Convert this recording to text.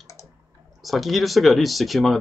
先切りしときゃリーチして9万が。